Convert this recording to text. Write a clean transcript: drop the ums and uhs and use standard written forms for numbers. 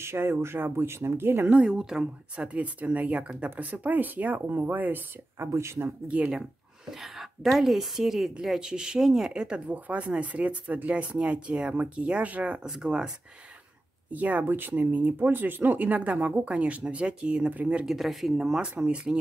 Очищаю уже обычным гелем. Ну и утром, соответственно, я когда просыпаюсь, я умываюсь обычным гелем. Далее серии для очищения — это двухфазное средство для снятия макияжа с глаз. Я обычными не пользуюсь. Ну, иногда могу, конечно, взять и, например, гидрофильным маслом, если